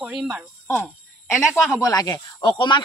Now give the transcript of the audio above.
কৰিম বাৰু। অঁ, এনেকুৱা হ'ব লাগে অকণমান।